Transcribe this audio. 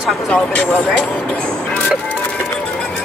Tacos all over the world, right?